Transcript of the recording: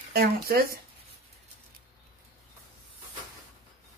ounces.